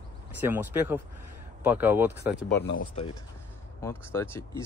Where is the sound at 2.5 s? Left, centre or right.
Left.